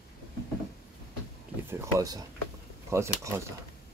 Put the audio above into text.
Get it closer, closer, closer.